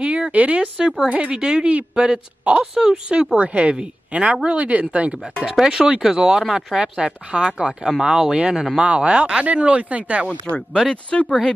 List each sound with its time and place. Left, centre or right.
0.0 s speech: right
1.3 s speech: centre
1.7 s speech: right
2.6 s speech: centre
3.3 s speech: right
5.4 s speech: centre; by 10.2 s right
10.2 s speech: left